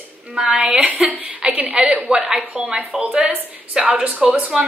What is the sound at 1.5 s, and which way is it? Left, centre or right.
A woman's voice, right.